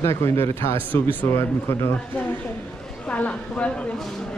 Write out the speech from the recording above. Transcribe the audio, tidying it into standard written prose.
نکنین داره تعصبی صحبت می‌کنه. سلام، خوب هستی؟